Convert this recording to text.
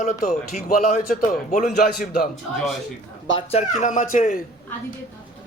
তো ঠিক বলা হয়েছে তো? বলুন জয় শিবধাম। জয় শিবধাম। বাচ্চার কি নাম আছে? আদিদেব দত্ত।